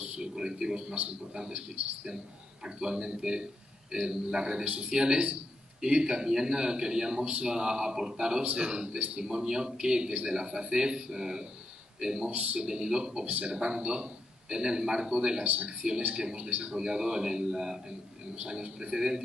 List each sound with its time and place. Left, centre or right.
0.0 s a sound: right
1.3 s a man's voice: centre
2.6 s a man's voice: centre
12.3 s a man's voice: right
12.6 s a man's voice: right
15.4 s a man's voice: right
16.2 s a man's voice: right
16.4 s a man's voice: right
16.8 s a man's voice: centre